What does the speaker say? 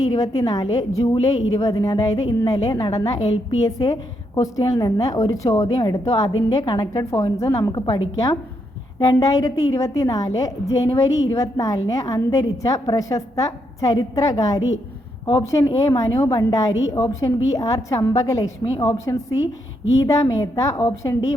24 July 20-ന്, അതായത് ഇന്നലെ നടന്ന LPSA ക്വസ്റ്റ്യനിൽ നിന്ന് ഒരു ചോദ്യം എടുത്തു. അതിന്റെ കണക്റ്റഡ് പോയിന്റ്സ് നമുക്ക് പഠിക്കാം. 2024 ജനുവരി 24-ന് അന്തരിച്ച പ്രശസ്ത ചരിത്രകാരി? Option A Manu Bhandari, option B R Champakalakshmi, option C Geetha Mehta, option D.